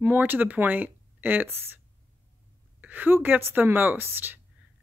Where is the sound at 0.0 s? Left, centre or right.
Right.